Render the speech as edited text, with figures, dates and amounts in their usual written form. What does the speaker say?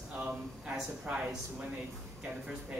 As surprised when they get the first place.